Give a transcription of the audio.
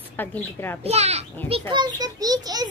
Pag hindi traffic. Yeah, Ayan, because the beach is